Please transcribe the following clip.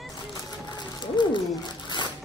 Ooh.